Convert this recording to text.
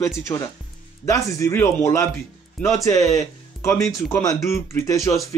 Each other. That is the real Omoluabi, not coming to come and do pretentious.